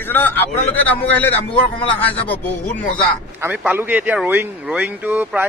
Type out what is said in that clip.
আপোনালোকে দাম্বুক আহিলে দাম্বুকৰ কমলা খাই যাব, বহুত মজা। আমি পালোগে এতিয়া ৰয়িং। ৰয়িংটো প্ৰায়।